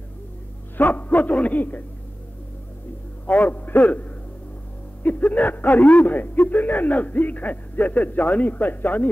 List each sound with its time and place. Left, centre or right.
0.7 s a man's voice: left
3.3 s a man's voice: left